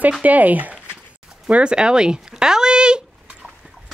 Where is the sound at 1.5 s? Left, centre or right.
Centre.